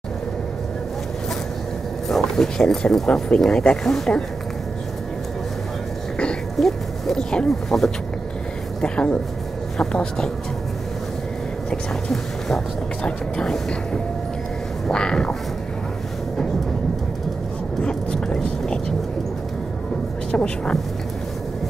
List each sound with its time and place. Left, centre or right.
2.0 s speech: centre
6.6 s speech: centre
11.7 s speech: centre
14.9 s speech: centre
17.8 s vehicle: centre
20.2 s speech: centre